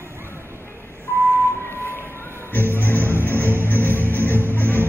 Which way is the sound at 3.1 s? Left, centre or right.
Left.